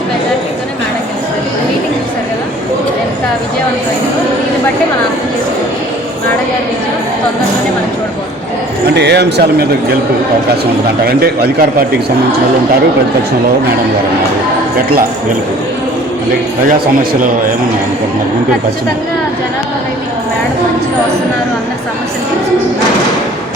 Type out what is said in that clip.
మెజార్టీతోనే madam గెలుస్తారు. ఇప్పుడు meeting చూసారు కదా, ఎంత విజయవంతమైందో. దీన్ని బట్టి మనం అర్థం చేసుకోవచ్చు, మేడం గారి విజయం తొందరలోనే మనం చూడబోతున్నాం. అంటే ఏ అంశాల మీద గెలుపు అవకాశం ఉంటుంది అంటారు? అంటే అధికార పార్టీకి సంబంధించిన వాళ్ళు ఉంటారు, ప్రతిపక్షంలో మేడం గారు ఉన్నారు. ఎట్లా గెలుపు? అంటే ప్రజా సమస్యలు ఏమన్నా అనుకుంటున్నారు గుంటూరు పశ్చిమ? ఖచ్చితంగా జనాల్లో అయితే ఇప్పుడు మేడం మంచిగా వస్తున్నారు, అందరి సమస్యలు తెలుసుకుంటున్నారు.